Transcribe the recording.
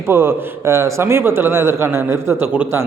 இப்போது சமீபத்தில் தான் இதற்கான நிறுத்தத்தை கொடுத்தாங்க.